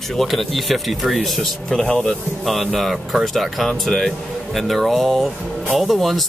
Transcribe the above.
You're looking at E53s just for the hell of it on cars.com today, and they're all the ones.